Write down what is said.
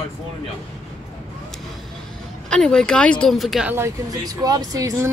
Anyway, guys, don't forget to like and subscribe. See you in the